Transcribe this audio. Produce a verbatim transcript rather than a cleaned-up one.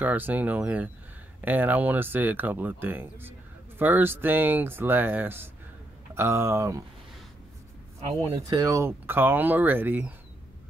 Karceno here, and I want to say a couple of things. First things last, um, I want to tell Carl Moretti.